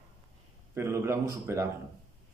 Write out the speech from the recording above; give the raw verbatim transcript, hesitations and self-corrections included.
Pero logramos superarlo.